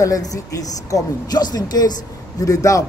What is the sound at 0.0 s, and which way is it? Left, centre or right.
A woman's voice, left.